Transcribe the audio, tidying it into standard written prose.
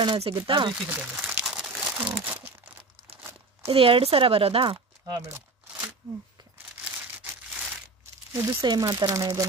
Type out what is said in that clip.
ಸಿಗುತ್ತಾ? ಅದು ಸಿಗುತ್ತೆ ಮೇಡಮ್. ಇದು ಎರಡು ಸರ ಬರೋದಾ? ಹಾಂ ಮೇಡಮ್. ಇದು ಸೇಮ್ ಆ ಥರನೇ ಇದೆ.